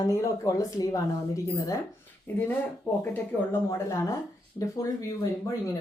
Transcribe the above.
നീളമൊക്കെ ഉള്ള സ്ലീവാണ് വന്നിരിക്കുന്നത്. ഇതിന് പോക്കറ്റൊക്കെ ഉള്ള മോഡലാണ്. ഇതിന്റെ ഫുൾ വ്യൂ വരുമ്പോൾ ഇങ്ങനെ.